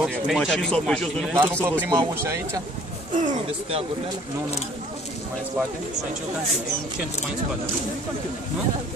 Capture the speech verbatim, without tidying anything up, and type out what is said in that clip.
Cu mașini sau pe jos, noi nu putem să Dar nu pe prima vă spunem. Ușă aici? Unde sunt steagurile alea? Nu, nu. Mai în spate? Aici e o cantină, e un centru mai în spate. Nu?